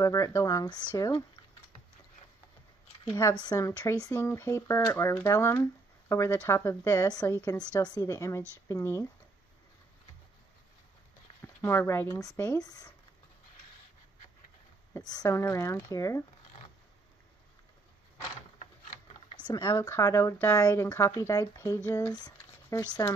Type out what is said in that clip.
Whoever it belongs to. You have some tracing paper or vellum over the top of this so you can still see the image beneath. More writing space. It's sewn around here. Some avocado dyed and coffee dyed pages. Here's some